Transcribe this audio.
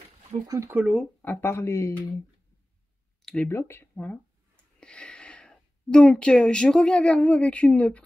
Beaucoup de colos, à part les blocs, voilà. Donc, je reviens vers vous avec une